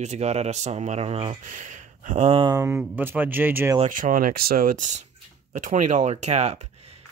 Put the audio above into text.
Got out of something, I don't know. But it's by JJ Electronics, so it's a $20 cap.